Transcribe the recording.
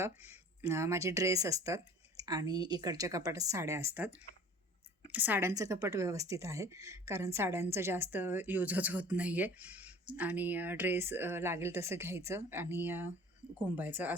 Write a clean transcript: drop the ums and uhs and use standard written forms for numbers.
माझे ड्रेस असतात आणि इकडच्या कपाटात साड्या असतात. साड्यांचं कपाट व्यवस्थित आहे, कारण साड्यांचं जास्त यूजच होत नाही आहे आणि ड्रेस लागेल तसं घ्यायचं आणि कोंबायचं.